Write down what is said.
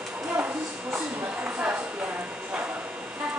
没有，不是你们注册，是别人注册的。那他。